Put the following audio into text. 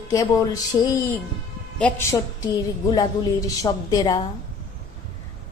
কেবল সেই 61-র গোলাগুলির শব্দেরা।